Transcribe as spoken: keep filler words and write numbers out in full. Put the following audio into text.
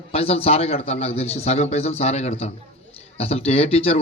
పైసలు సారే కడతాను, నాకు తెలిసి సగం పైసలు సారే కడతాను. అసలు ఏ టీచర్.